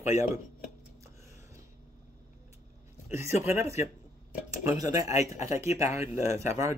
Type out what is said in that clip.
Incroyable. C'est surprenant parce que moi, je m'attendais à être attaqué par la saveur.